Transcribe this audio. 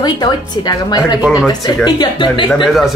Võite otsida, aga ma ei ole Ärge palun otsige, nali, lähme edasi.